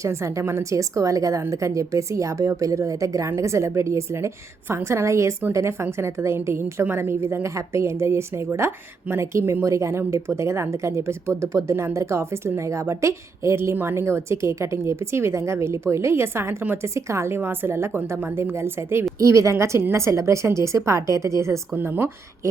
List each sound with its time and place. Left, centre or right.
0.0 s speech: right